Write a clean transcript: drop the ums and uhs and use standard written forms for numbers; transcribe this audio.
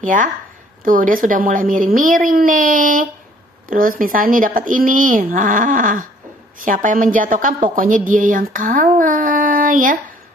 Ya. Tuh, dia sudah mulai miring-miring nih. Terus misalnya nih dapat ini. Nah, siapa yang menjatuhkan pokoknya dia yang kalah ya.